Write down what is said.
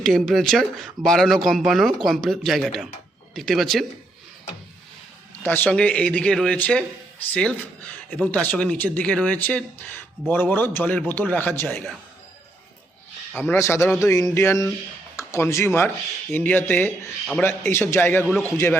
Temperature বাড়ানো কমানো জায়গাটা দেখতে পাচ্ছেন। তার সঙ্গে এইদিকে রয়েছে সেলফ এবং তার সঙ্গে নিচের দিকে রয়েছে বড় বড় জলের বোতল রাখার জায়গা। আমরা সাধারণত ইন্ডিয়ান কনজিউমার, ইন্ডিয়াতে আমরা এইসব জায়গাগুলো খুঁজে।